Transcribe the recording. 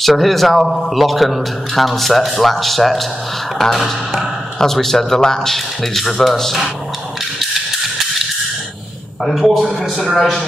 So here's our lock and handset, latch set, and as we said, the latch needs reverse. An important consideration